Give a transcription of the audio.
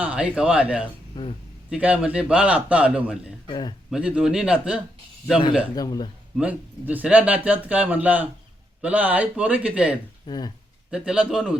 आई कवा आल्या? ती काय म्हणते, बाळ आत्ता आलो म्हणले. म्हणजे दोन्ही नातं जमलं. जमलं. मग दुसऱ्या नात्यात काय म्हणला, तुला आई पोरं किती आहेत? तर त्याला दोन.